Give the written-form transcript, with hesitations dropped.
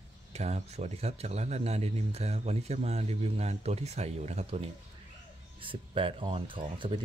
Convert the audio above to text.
ครับ สวัสดีครับ จากร้านลานาเดนิมครับ วันนี้จะมารีวิวงานตัวที่ใส่อยู่นะครับ ตัวนี้ 18 ออนของ s p e